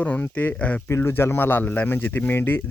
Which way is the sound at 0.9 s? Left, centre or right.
Left.